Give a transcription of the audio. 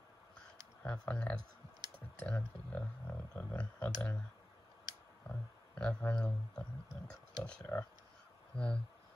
Her fra nat den.